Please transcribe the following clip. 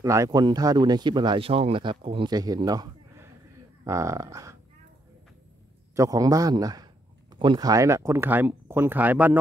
หลายคนถ้าดูในคลิปหลายช่องนะครับก็คงจะเห็นเนาะ เจ้าของบ้านนะ คนขายนะคนขายบ้านน